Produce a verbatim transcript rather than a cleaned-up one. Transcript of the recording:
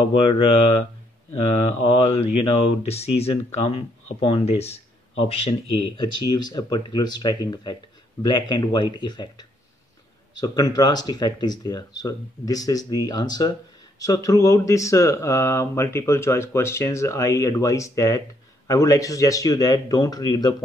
Our uh, uh, all you know decision come upon this. Option A achieves a particular striking effect, black and white effect. So contrast effect is there. So this is the answer. So throughout this uh, uh, multiple choice questions, I advise that I would like to suggest you that don't read the